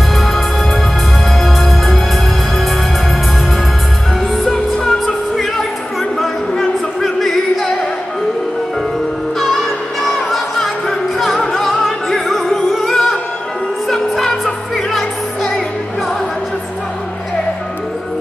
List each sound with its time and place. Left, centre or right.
1.4 s music: centre
4.5 s music: centre
7.0 s music: centre
10.0 s music: centre